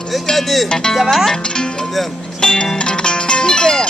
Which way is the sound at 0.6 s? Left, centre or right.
Centre.